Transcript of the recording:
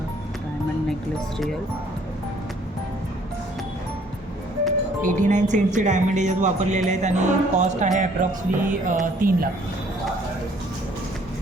Diamond necklace real. 89 सेंटचे diamond याच्यात वापरलेले आहेत आणि कॉस्ट आहे अप्रॉक्सली 3 लाख.